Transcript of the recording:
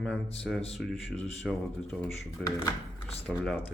Це, судячи з усього, для того, щоб вставляти.